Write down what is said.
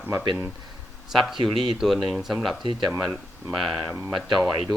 มาเป็น sub query ตัวหนึ่งสำหรับที่จะมาจอยด้วย